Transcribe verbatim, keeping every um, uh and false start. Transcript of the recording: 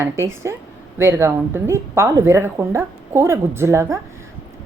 దాని టేస్ట్ వేరుగా ఉంటుంది. పాలు విరగకుండా కూర గుజ్జులాగా.